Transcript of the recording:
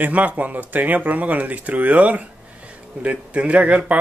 Es más, cuando tenía problema con el distribuidor, le tendría que haber pagado.